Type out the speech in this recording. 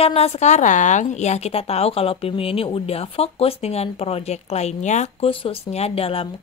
Karena sekarang ya kita tahu kalau Pimyu ini udah fokus dengan project lainnya, khususnya dalam